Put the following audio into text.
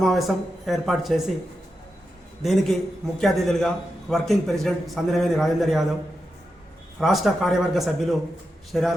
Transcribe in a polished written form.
సమావేశం ఏర్పాటు చేసి దీనికి ముఖ్య అతిథులుగా వర్కింగ్ ప్రెసిడెంట్ సందనవేని రాజేందర్ యాదవ్, రాష్ట్ర కార్యవర్గ సభ్యులు షిరాల.